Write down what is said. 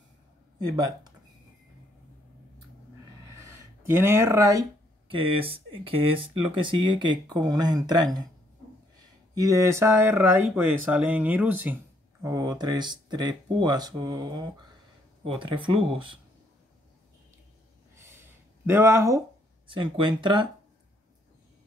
Bat. Tiene Rai, que es lo que sigue, que es como unas entrañas. Y de esa Rai pues salen Irusi, o tres púas, o tres flujos. Debajo se encuentra